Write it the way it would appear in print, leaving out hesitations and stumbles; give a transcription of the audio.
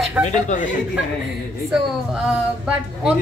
Middle position. So but.